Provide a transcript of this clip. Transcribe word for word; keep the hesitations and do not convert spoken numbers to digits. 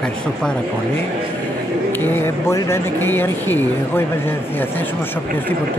Ευχαριστώ πάρα πολύ και μπορεί να είναι και η αρχή. Εγώ είμαι διαθέσιμος σε οποιασδήποτε.